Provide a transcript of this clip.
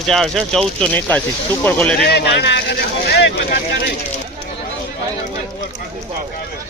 4 છે, 1481, સુપર ક્વોલિટીનો માલ.